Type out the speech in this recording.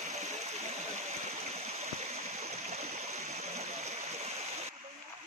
(no speech)